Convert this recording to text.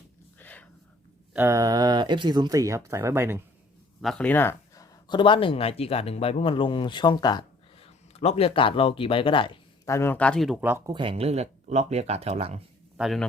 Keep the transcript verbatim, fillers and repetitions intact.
เอ่อ เอฟ ซี ศูนย์ สี่ ครับ ใส่ไว้ใบหนึ่ง ลัคคาริน่า counter blast หนึ่งหงาย G guard หนึ่งใบเมื่อมันลงช่องการ์ด ล็อก rear guard เรากี่ใบก็ได้ ตามจำนวนการ์ดที่ถูกล็อกคู่แข่งเลือกล็อก rear guard แถวหลัง ตามจำนวน